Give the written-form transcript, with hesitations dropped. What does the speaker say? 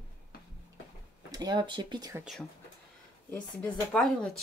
Я вообще пить хочу. Я себе запарила.